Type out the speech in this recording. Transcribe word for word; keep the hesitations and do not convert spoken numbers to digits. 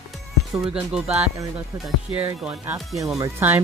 So we're gonna go back and we're gonna click on share, go on apps again one more time.